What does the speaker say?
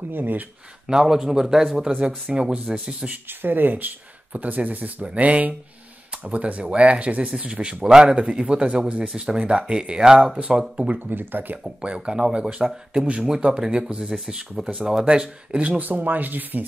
Mesmo. Na aula de número 10 eu vou trazer assim alguns exercícios diferentes. Vou trazer exercício do Enem, eu vou trazer o UERJ, exercício de vestibular, né, Davi? E vou trazer alguns exercícios também da EEA. O pessoal público militar que acompanha o canal vai gostar. Temos muito a aprender com os exercícios que eu vou trazer na aula 10. Eles não são mais difíceis.